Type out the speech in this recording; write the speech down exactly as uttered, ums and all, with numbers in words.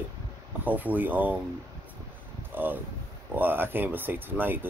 Hopefully, um, uh, well, I can't even say tonight.